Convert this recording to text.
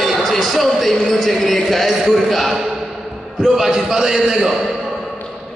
W 10. minucie gry KS Górka prowadzi 2-1.